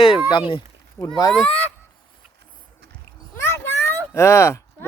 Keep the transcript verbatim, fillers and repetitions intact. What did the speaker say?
ยดำนี่วุ่นวายเว้ย เออ